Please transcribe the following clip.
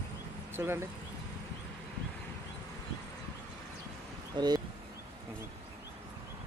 చూడండి. మరి.